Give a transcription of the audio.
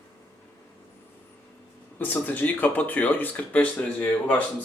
Isıtıcıyı kapatıyor. 145 dereceye ulaştığımız